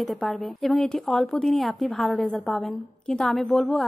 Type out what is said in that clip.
খেতে পারবে এবং এটি অল্প দিনই আপনি ভালো রেজাল্ট পাবেন। কিন্তু আমি বলবো